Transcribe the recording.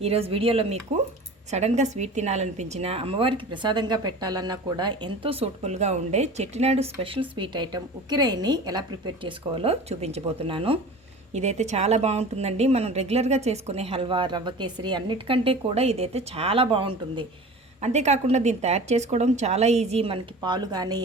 ఈరోజు వీడియోలో మీకు సడన్గా స్వీట్ తినాలనిపించినా, అమ్మవారికి ప్రసాదంగా పెట్టాలన్నా కూడా ఎంతో సూటబుల్గా ఉండే చెట్టినాడు special sweet item ఉక్కిరైని ఎలా ప్రిపేర్ చేసుకోవాలో చూపించబోతున్నాను. ఇదైతే చాలా బాగుంటుందండి. మనం రెగ్యులర్గా చేసుకునే హల్వా, రవ్వ కేసరి అన్నిటికంటే కూడా ఇదైతే చాలా బాగుంటుంది. అంతేకాకుండా దీన్ని తయారు చేసుకోవడం చాలా ఈజీ. మనకి పాలు కానీ